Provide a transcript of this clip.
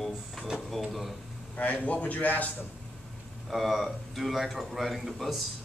Older. All right, what would you ask them? Do you like riding the bus?